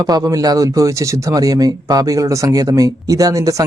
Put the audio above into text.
പാപമില്ലാതെ ഉത്ഭവിച്ച ശുദ്ധമറിയമേ, പാപികളുടെ സങ്കേതമേ, ഇതാ നിന്റെ.